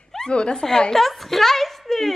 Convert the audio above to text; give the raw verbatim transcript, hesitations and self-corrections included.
So, das reicht. Das reicht nicht.